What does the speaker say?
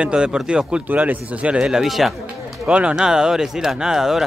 Eventos deportivos, culturales y sociales de la villa, con los nadadores y las nadadoras.